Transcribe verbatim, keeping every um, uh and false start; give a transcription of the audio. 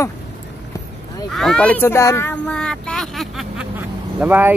Ang palit sudan. Salamat. Bye-bye.